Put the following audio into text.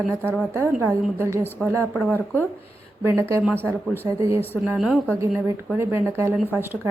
అన్న తర్వాత రాగి ముద్దలు చేసుకోవాలి. అప్పటి వరకు బెండకాయ మసాలా పులుసు అయితే చేస్తున్నాను. ఒక గిన్నె పెట్టుకొని బెండకాయలను ఫస్ట్.